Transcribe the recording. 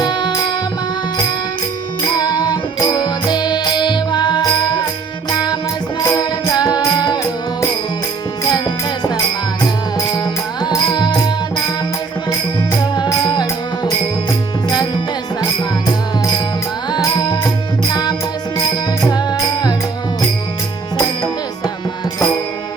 नको देवा, नामस्मरण घडो संत समागम, नामस्मरण घडो संत समागम, नामस्मरण घडो संत समागम.